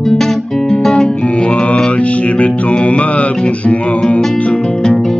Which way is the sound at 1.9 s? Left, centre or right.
Left.